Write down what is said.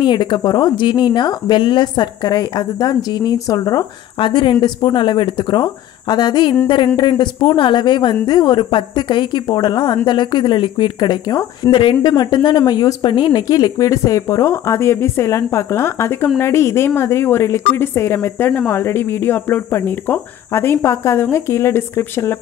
எடுக்க போகிறோம். ஜீனினா வெள்ளை சர்க்கரை, அதுதான் ஜீனின்னு சொல்கிறோம். அது 2 ஸ்பூன் அளவு எடுத்துக்கிறோம். அதாவது இந்த 2 ஸ்பூன் அளவே வந்து ஒரு 10 கைக்கு போடலாம், அந்தளவுக்கு இதில் லிக்விட் கிடைக்கும். இந்த 2 மட்டும்தான் நம்ம யூஸ் பண்ணி இன்றைக்கி லிக்விடு செய்ய போகிறோம். அது எப்படி செய்யலான்னு பார்க்கலாம். அதுக்கு முன்னாடி இதே மாதிரி ஒரு லிக்விடு செய்கிற மெத்தட் நம்ம already video upload பண்ணியிருக்கோம். அதையும் பார்க்காதவங்க கீழே டிஸ்கிரிப்ஷனில்